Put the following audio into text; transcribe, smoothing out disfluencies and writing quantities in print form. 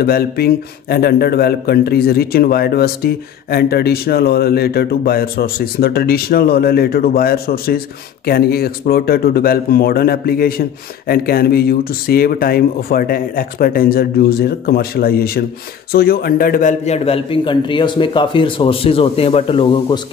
Developing and underdeveloped countries rich in biodiversity and traditional knowledge related to bioresources. The traditional knowledge related to bioresources can be exploited to develop modern application and can be used to save time, effort and expenditure used in commercialization. So जो under develop या developing country है उसमें काफ़ी resources होते हैं, but लोगों को उसकी